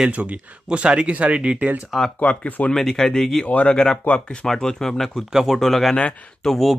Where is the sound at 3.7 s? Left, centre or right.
Centre.